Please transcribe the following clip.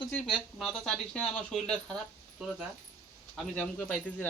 মাথা চাটিস না, আমার শরীরটা খারাপ, তোরা যা, আমি যেমন করে পাইতেছি।